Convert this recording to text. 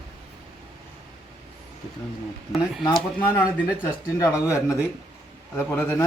44 ഇതിന്റെ ചെസ്റ്റിന്റെ അളവ് വരുന്നത്. അതേപോലെ തന്നെ.